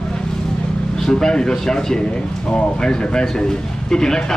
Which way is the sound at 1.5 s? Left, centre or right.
Centre.